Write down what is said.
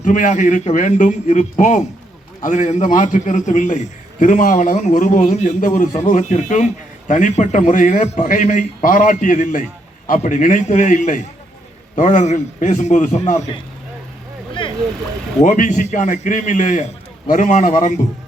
ஒற்றுமையாக இருக்க வேண்டும், இருப்போம். அதில் எந்த மாற்று கருத்தும் இல்லை. திருமாவளவன் ஒருபோதும் எந்த ஒரு சமூகத்திற்கும் தனிப்பட்ட முறையிலே பகைமை பாராட்டியதில்லை, அப்படி நினைத்ததே இல்லை. தோழர்கள் பேசும்போது சொன்னார்கள், ஓபிசிக்கான கிரீமி லேயர் வருமான வரம்பு.